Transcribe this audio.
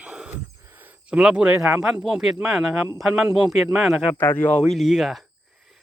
สำหรับผู้ใดถามพันธุ์พวงเพชรมานะครับ พันธุ์มันพวงเพชรมานะครับตาที่อวิลีกะ